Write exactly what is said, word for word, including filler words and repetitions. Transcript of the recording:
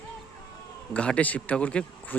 ঘাটে শিব ঠাকুরকে।